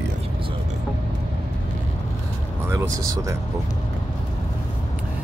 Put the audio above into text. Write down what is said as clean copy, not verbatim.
Scusate. Ma nello stesso tempo.